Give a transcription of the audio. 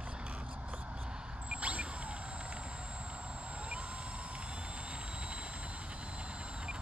(no speech)